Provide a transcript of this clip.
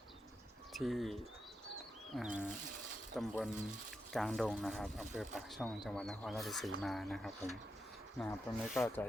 ที่ ตำบล กลางดงนะครับอำเภอปากช่องจังหวัดนครราชสีมานะครับผม นะครับตรงนี้ก็จะ